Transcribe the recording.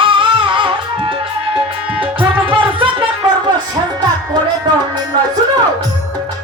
কোন বর্ষকে করবো সেজদা করে দাও নির্ণয়। শুনো।